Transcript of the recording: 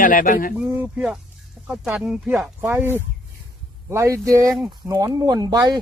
อะไรบ้างฮะ ติดมือเพี้ยกระจันเพี้ยไฟ ไรแดงหนอนม่วนใบ